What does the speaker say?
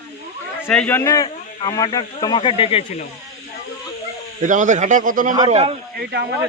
সেই জন্যে আমাদের তোমাকে ডেকেছিলাম। এটা আমাদের ঘাটাল কত নম্বর ওয়ার্ড? এইটা আমাদের।